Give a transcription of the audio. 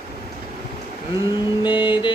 मेरे।